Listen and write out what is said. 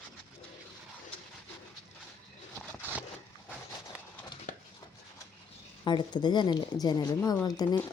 അടുത്തത് ജനലും അതുപോലെ തന്നെ.